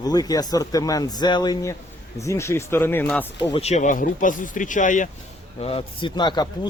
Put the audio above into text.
Великий асортимент зелені. З іншої сторони нас овочева група зустрічає. Цвітна капуста.